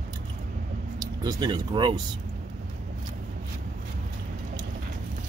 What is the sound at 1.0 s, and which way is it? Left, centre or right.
Speech, centre.